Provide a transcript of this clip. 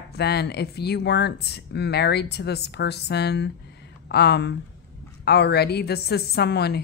Then if you weren't married to this person already, this is someone